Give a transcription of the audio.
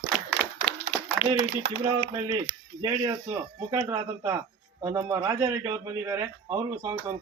ಅದೇ ರೀತಿ ಚಿಬ್ರಾವತ್ನಲ್ಲಿ JDS ಮುಖಂಡರಾದಂಥ ನಮ್ಮ ರಾಜಾರೆಡ್ಡಿ ಅವರು ಬಂದಿದ್ದಾರೆ, ಅವ್ರಿಗೂ ಸ್ವಾಗತವನ್ನು.